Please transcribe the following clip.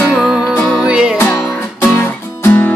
Yeah.